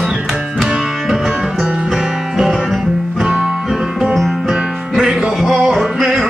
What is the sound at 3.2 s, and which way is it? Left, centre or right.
Music, centre.